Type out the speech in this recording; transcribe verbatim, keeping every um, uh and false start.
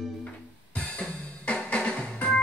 (no speech)